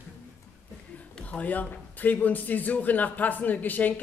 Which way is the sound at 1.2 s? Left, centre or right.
Left.